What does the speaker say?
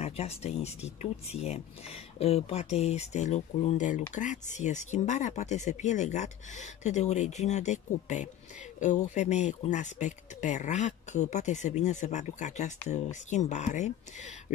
Această instituție, poate este locul unde lucrați, schimbarea poate să fie legată de o regină de cupe. O femeie cu un aspect pe rac poate să vină să vă aducă această schimbare.